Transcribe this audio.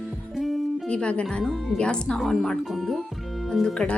ಇವಾಗ ನಾನು ಗ್ಯಾಸ್ನ ಆನ್ ಮಾಡಿಕೊಂಡು ಒಂದು.